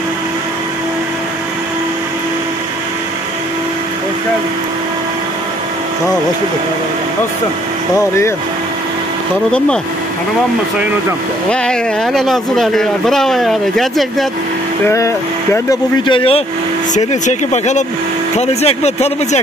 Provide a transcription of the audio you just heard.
Hoş geldin. Sağ ol, hoş bulduk. Nasılsın? Sağ ol, iyiyim. Tanıdın mı? Tanımam mı Sayın Hocam? Vay, helal olsun Ali ya. Bravo yani. Gerçekten ben de bu videoyu seni çekip bakalım tanıyacak mı tanımayacak.